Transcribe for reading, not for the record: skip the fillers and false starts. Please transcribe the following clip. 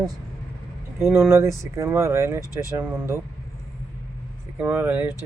నేను ఉన్నది Secunderabad railway station ముందు. సికింద్రాబాద్ రైల్వే.